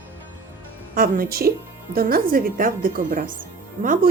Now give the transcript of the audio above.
А вночі до нас завітав дикобраз. Мабуть,